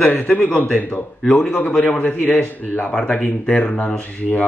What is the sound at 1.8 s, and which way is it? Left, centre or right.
Speech, left.